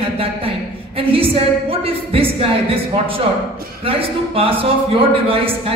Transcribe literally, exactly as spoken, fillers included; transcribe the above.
At that time. And he said, what if this guy, this hotshot, tries to pass off your device as